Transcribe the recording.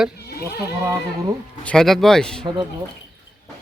কষ্ট করা আছে গরু। 6 দাঁত বয়স। 6 দাঁত বয়স।